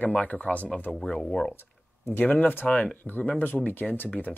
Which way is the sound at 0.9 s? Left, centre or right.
Centre.